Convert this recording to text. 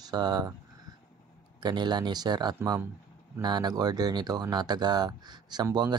Sa kanila ni sir at ma'am na nag-order nito na taga Zamboanga.